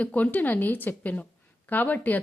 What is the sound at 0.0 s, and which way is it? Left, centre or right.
A woman's voice, left.